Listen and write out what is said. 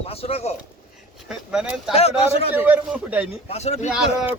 500 টাকা। মানে 400 টাকা কেউ এর মুখ উঠায়নি। 500 টাকা। তুমি আরো।